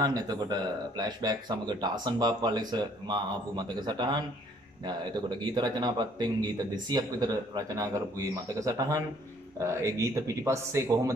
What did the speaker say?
එතකොට ෆ්ලෑෂ්බැක් සමග ටාසන් බාප්පා ලෙස මා ආපු මතක සටහන්, එතකොට ගීත රචනා පැත්තෙන් ගීත 200ක් විතර රචනා කරපු මේ මතක සටහන්, ඒ ගීත පිටිපස්සේ කොහොමද